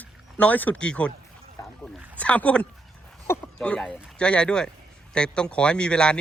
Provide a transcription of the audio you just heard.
น้อยสุดกี่คน สามคน สามคน จอใหญ่ จอใหญ่ด้วย แต่ต้องขอให้มีเวลา